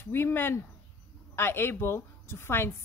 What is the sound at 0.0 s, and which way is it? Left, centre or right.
A woman's voice, left.